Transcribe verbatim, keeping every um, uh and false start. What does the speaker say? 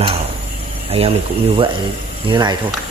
Nào anh em mình cũng như vậy, như thế này thôi.